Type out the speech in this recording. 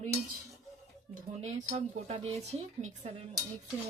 মরিচ, ধনে সব গোটা দিয়েছি মিক্সির।